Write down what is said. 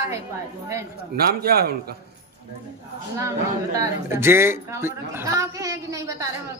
है। नाम क्या है उनका? नाम नहीं बता रहे। जे गाँव के हैं कि नहीं बता रहे।